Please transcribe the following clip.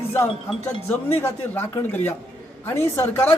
जावन आमच्या जमनी खातीर राखण करया आनी सरकाराक.